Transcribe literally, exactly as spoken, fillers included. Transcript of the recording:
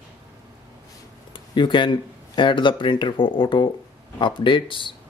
You can add the printer for auto updates.